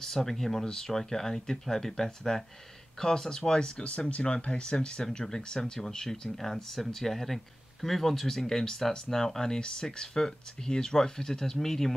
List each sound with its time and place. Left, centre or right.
0.0 s speech: centre
4.1 s speech: left
4.7 s speech: left